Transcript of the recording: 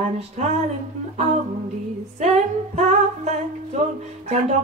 Deine strahlenden Augen, die sind perfekt und dein